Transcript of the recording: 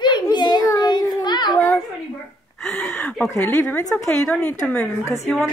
Okay, leave him. It's okay. You don't need to move him because he won't.